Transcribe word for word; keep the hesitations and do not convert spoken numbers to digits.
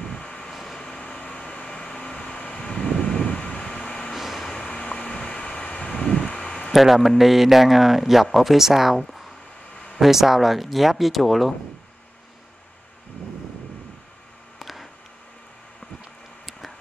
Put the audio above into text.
Đây là mình đi đang dọc ở phía sau. Phía sau là giáp với chùa luôn.